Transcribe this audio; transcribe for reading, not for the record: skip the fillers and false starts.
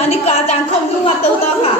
Ani ka chang khom nu ma to to kha.